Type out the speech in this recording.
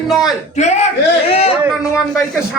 নয়। আমরা নোমান ভাইকে।